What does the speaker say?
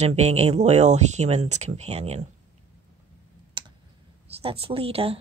Being a loyal human's companion. So that's Leeda.